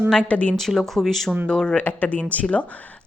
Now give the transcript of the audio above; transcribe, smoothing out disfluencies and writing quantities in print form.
একটা দিন ছিল, খুবই সুন্দর একটা দিন ছিল।